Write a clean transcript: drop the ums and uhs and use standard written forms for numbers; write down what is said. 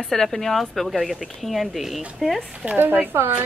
Set up in y'all's, but we got to get the candy. This stuff, like, Those are fun.